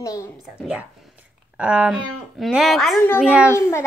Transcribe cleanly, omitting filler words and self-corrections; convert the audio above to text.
Names of Yeah. Next, I don't know we have name, but